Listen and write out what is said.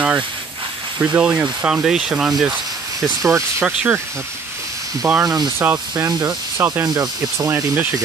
Our rebuilding of the foundation on this historic structure, a barn on the south end of Ypsilanti, Michigan.